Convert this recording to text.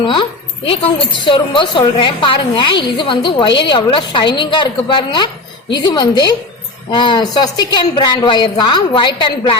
ஈக்கங்குச்சி சொரும்போது சொல்கிறேன் பாருங்க. இது வந்து ஒயர் எவ்வளோ ஷைனிங்காக இருக்குது பாருங்க. இது வந்து ஸ்வஸ்திகன் பிராண்ட் ஒயர் தான், white and black.